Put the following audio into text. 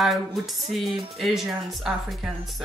I would see Asians, Africans.